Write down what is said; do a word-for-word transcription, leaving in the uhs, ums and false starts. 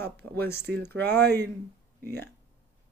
Up. I was still crying. Yeah.